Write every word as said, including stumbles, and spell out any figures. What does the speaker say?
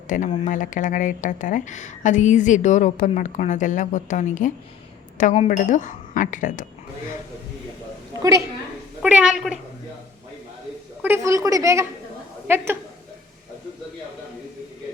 ನಮ್ಮಮ್ಮ ಎಲ್ಲ ಕೆಳಗಡೆ ಇಟ್ಟಿರ್ತಾರೆ. ಅದು easy, door open ಮಾಡ್ಕೊಳೋದೆಲ್ಲ ಗೊತ್ತು ಅವನಿಗೆ. ತೊಗೊಂಬಿಡೋದು, ಆಟಾಡೋದು. ಕುಡಿ ಕುಡಿ, ಹಾಲು ಕುಡಿ, ಕುಡಿ, ಫುಲ್ ಕುಡಿ, ಬೇಗ ಎತ್ತು.